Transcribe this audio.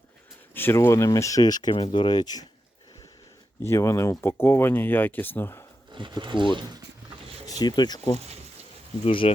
З червоними шишками, до речі. Є вони упаковані якісно. Таку от сіточку. Дуже.